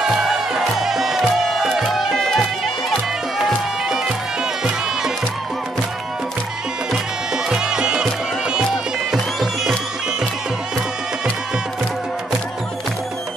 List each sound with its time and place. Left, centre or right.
0.0 s music: centre
7.4 s music: centre